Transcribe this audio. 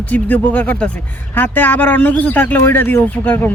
Chip দিয়ে উপকার করতেছি, হাতে আবার অন্য কিছু থাকলে ওইটা দিয়ে উপকার করবো।